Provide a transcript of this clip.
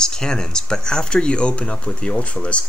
cannons, but after you open up with the Ultralisk,